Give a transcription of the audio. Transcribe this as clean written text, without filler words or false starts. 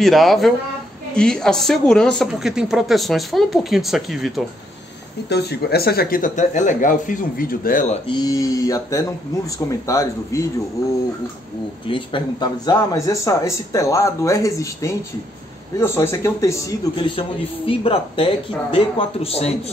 Virável e a segurança, porque tem proteções. Fala um pouquinho disso aqui, Vitor. Então, Chico, essa jaqueta até é legal, eu fiz um vídeo dela e até num dos comentários do vídeo o cliente perguntava, diz, ah, mas esse telado é resistente? Veja só, isso aqui é um tecido que eles chamam de Fibratec D400.